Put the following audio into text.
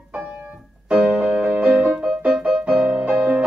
(no speech)